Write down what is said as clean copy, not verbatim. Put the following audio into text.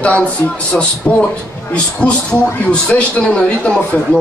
Танци са спорт, изкуство и усещане на ритъма в едно.